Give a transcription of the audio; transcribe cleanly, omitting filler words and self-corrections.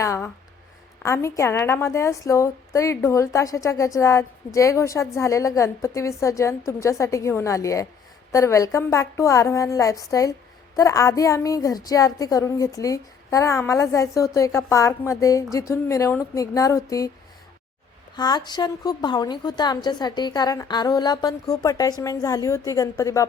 आम्ही कॅनडामध्ये असलो तरी ढोल ताशाच्या गजरात, जयघोषात झालेलं गणपती विसर्जन तुमच्यासाठी घेऊन आली आहे. तर welcome back to Aarohan lifestyle. तर आधी आम्ही घरची आरती करून घेतली, कारण आम्हाला जायचं होतं एका पार्कमध्ये, जिथून मिरवणूक निघणार होती. हा क्षण खूप भावनिक होता आमच्यासाठी, कारण आरोहला पण खूप अटॅचमेंट झाली होती गणपती बाप्पा.